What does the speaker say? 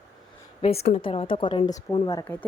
వేసుకున్న తర్వాత ఒక 2 స్పూన్ వరకు అయితే.